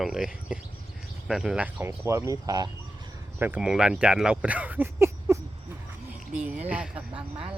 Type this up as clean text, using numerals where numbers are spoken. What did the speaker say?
องเอ้ย นั่นล่ะของครัวมีผ้า นั่นก็หม่องล้างจานเรา ดีนี่แหละกับบางมา